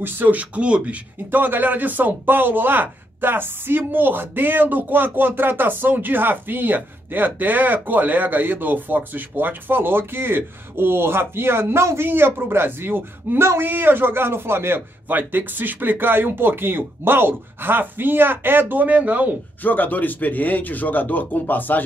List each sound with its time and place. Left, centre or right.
0.0 s speech: right
12.1 s speech: right
19.6 s speech: left